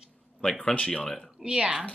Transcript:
Like crunchy on it. Yeah.